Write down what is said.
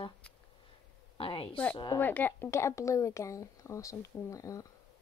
Alright, so Wait, get a blue again or something like that.